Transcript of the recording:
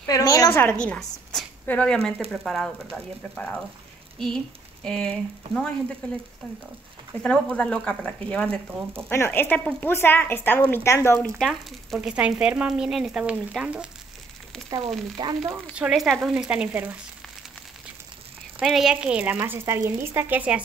Pero menos sardinas. Pero obviamente preparado, ¿verdad? Bien preparado. Y no hay gente que le gusta de todo. Están las pupusas locas, ¿verdad? Que llevan de todo un poco. Bueno, esta pupusa está vomitando ahorita porque está enferma. Miren, está vomitando. Está vomitando. Solo estas dos no están enfermas. Bueno, ya que la masa está bien lista, ¿qué se hace?